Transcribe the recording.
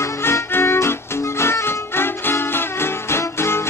(no speech)